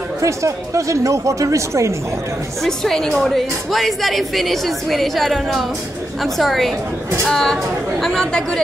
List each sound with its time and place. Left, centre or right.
0.2 s speech: right
2.6 s a woman's voice: centre